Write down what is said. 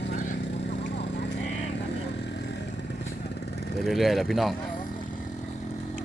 ไปเรื่อยๆแหละพี่น้อง